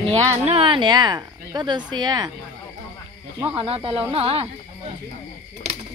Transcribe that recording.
Nè, nó nè, có đồ xia. Mất họ nó tay lâu nó.